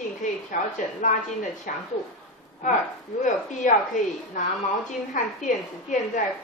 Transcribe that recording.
可以调整拉筋的强度。二、如有必要，可以拿毛巾和垫子垫在。